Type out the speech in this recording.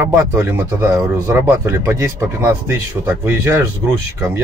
Зарабатывали мы тогда, я говорю, зарабатывали по 10, по 15 тысяч, вот так выезжаешь с грузчиком.